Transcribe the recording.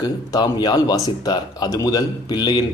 தாம் யாழ் வாசித்தார். அது முதல் பிள்ளையின்.